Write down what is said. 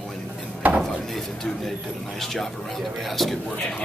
And I thought Nathan Dudeney did a nice job around the basket, working hard.